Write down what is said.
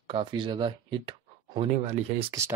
काफ़ी ज़्यादा हिट होने वाली है। इसकी।